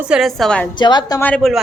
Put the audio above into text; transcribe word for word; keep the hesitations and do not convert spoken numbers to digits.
સરસ સવાલ. જવાબ તમારે બોલવાનો.